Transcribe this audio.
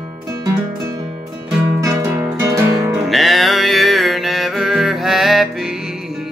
Now you're never happy.